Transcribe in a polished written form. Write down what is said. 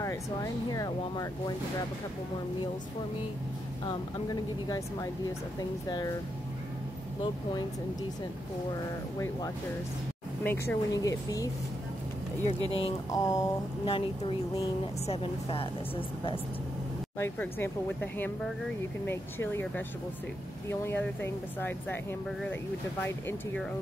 Alright, so I'm here at Walmart going to grab a couple more meals for me. I'm going to give you guys some ideas of things that are low points and decent for Weight Watchers. Make sure when you get beef that you're getting all 93 lean, 7 fat. This is the best. Like for example, with the hamburger, you can make chili or vegetable soup. The only other thing besides that hamburger that you would divide into your own